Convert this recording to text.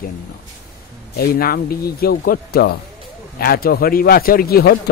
জন্য। এই নামটি কি কেউ করত? এত হরিবাসর কি হতো?